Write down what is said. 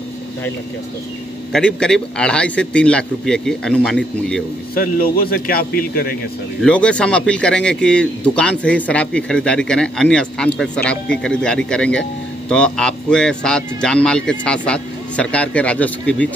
2.5 लाख के आसपास। करीब करीब 2.5 से 3 लाख रुपए की अनुमानित मूल्य होगी। सर, लोगों से क्या अपील करेंगे सर? लोगों से हम अपील करेंगे कि दुकान से ही शराब की खरीदारी करें, अन्य स्थान पर शराब की खरीदारी करेंगे तो आपके साथ जान माल के साथ साथ सरकार के राजस्व की भी।